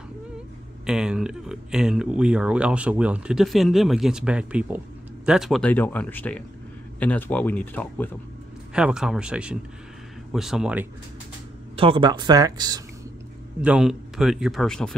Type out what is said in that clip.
And we are also willing to defend them against bad people. That's what they don't understand. And that's why we need to talk with them. Have a conversation with somebody. Talk about facts. Don't put your personal feelings.